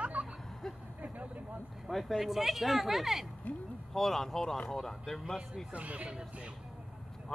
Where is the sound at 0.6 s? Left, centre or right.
Centre.